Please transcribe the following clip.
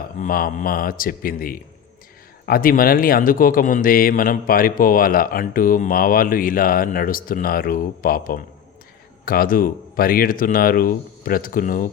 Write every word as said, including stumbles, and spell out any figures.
మా అమ్మ చెప్పింది. అది మనల్ని అందుకోకముందే మనం పారిపోవాలా అంటూ మా వాళ్ళు ఇలా నడుస్తున్నారు పాపం. కాదు, పరిగెడుతున్నారు బ్రతుకును.